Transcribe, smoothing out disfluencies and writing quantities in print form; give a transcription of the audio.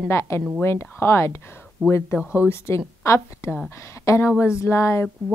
And went hard with the hosting after. And I was like,